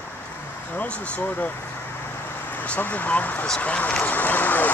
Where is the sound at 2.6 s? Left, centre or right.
Left.